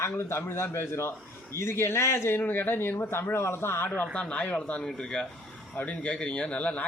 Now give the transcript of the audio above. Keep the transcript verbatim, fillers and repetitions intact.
நாங்களும் தமிழ் தான் பேசுகிறோம். இதுக்கு என்ன செய்யணும்னு கேட்டால் நீ என்னமோ தமிழை வளர்த்தான், ஆடு வளர்த்தான், நாய் வளர்த்தான்னுக்கிட்டு இருக்க அப்படின்னு கேட்குறீங்க. நல்லா.